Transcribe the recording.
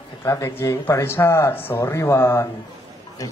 ครับเด็กหญิงปริชาติโสริวาน